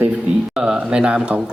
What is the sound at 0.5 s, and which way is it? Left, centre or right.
Speech, centre.